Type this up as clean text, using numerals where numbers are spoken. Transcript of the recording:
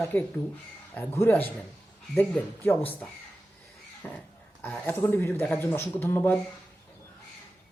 একটু ঘুরে আসবেন, দেখবেন কি অবস্থা। হ্যাঁ, এতক্ষণ ভিডিও দেখার জন্য অসংখ্য ধন্যবাদ।